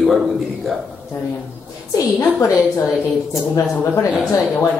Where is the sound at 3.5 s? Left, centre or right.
Left.